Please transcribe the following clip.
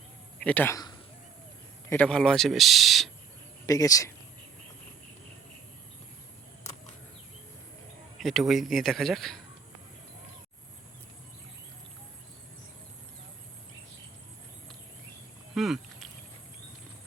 এটা এটা ভালো আছে, বেশ পেকেছে। এটুকুই দিয়ে দেখা যাক। হুম।